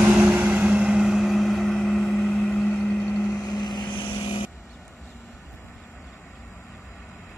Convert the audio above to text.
(no speech)